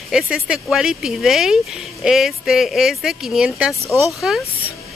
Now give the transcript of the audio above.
Es este Quality Day. Este es de 500 hojas.